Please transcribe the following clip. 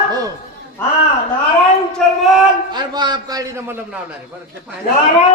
हो. हा, नारायण चेअरमन. अरे बाप, काढी ना मलम लावणार आहे बरं ते पाहायला. नारायण.